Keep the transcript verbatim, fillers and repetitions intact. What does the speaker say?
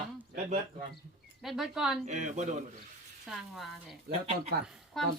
เบิดเบิด เบ็ดเบิดก่อน เออบ่โดน สร้างว่าแท้ แล้วตอนปัด ความ